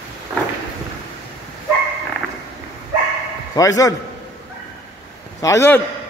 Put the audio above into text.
Saizon! Saizon!